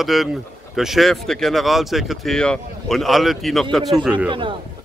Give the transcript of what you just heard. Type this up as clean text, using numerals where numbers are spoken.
Der Chef, der Generalsekretär und alle, die noch dazugehören.